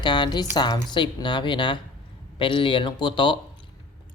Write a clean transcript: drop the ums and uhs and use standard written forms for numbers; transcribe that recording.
การที่ 30 นะพี่นะ เป็นเหรียญหลวงปู่โต๊ะ